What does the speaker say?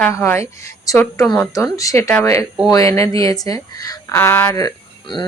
হয় ছোট্ট মতন, সেটা ও এনে দিয়েছে। আর।